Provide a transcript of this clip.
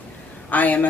I am